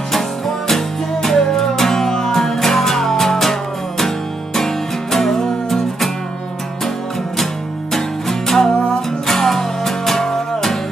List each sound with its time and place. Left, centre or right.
0.7 s music: centre
5.1 s music: centre
7.9 s music: centre